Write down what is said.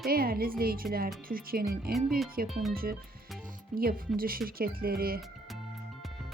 Değerli izleyiciler, Türkiye'nin en büyük yapımcı şirketleri.